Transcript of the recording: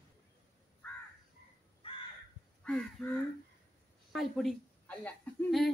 അയ്യോ, പാൽപ്പൊടി. അല്ല.